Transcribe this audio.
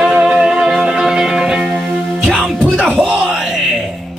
キャンプだほい。